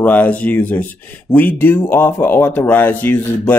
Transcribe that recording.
Authorized users. We do offer authorized users, but